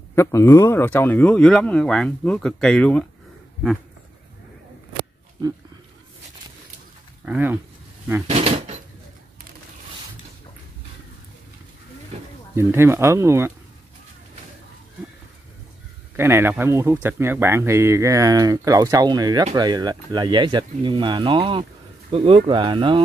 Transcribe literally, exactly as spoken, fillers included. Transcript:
Rất là ngứa, rồi sâu này ngứa dữ lắm các bạn, ngứa cực kỳ luôn á. Nè. Bạn thấy không? Nè. Nhìn thấy mà ớn luôn á. Cái này là phải mua thuốc xịt nha các bạn. Thì cái, cái loại sâu này rất là, là, là dễ xịt, nhưng mà nó ướt ướt là nó.